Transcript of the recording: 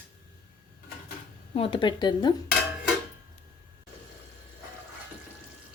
మూత పెట్టేద్దాం.